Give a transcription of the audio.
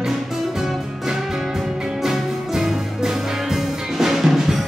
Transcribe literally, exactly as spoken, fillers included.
(no speech)